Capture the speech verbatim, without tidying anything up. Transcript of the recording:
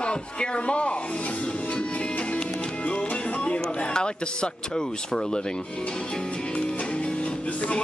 Scare them off. I like to suck toes for a living.